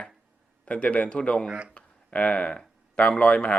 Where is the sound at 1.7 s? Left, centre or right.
Left.